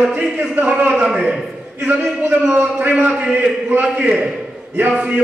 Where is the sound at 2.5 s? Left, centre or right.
Right.